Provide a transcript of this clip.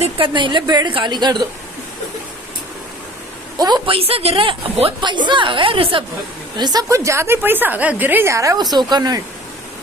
दिक्कत नहीं, ले बेड खाली कर दो। ओ वो पैसा गिर रहा है, बहुत पैसा आ गया ऋषभ, ऋषभ कुछ ज्यादा ही पैसा आ गया, गिरे जा रहा है वो 100 का नोट।